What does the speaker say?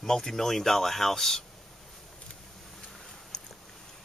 Multi-million dollar house.